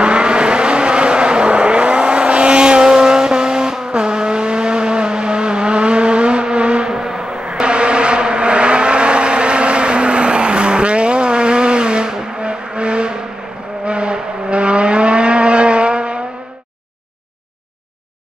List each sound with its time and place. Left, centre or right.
0.0 s vehicle: right
6.9 s a sound: right
7.4 s vehicle: right